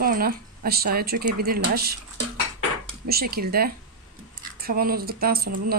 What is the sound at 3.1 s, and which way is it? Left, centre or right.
A woman's voice, right.